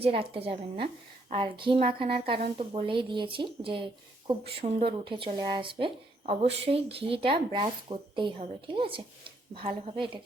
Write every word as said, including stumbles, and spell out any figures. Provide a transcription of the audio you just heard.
রাখতে যাবেন না। আর ঘি মাখানোর কারণ তো বলেই দিয়েছি যে খুব সুন্দর উঠে চলে আসবে। অবশ্যই ঘিটা ব্রাশ করতেই হবে, ঠিক আছে? ভালোভাবে এটাকে।